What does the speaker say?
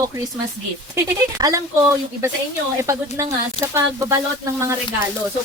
Christmas gift. Alam ko, yung iba sa inyo, eh pagod na nga sa pagbabalot ng mga regalo. So,